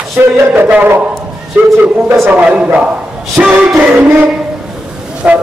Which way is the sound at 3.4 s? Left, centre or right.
Right.